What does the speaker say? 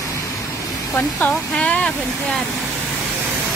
ฝนตกค่ะเพื่อนๆ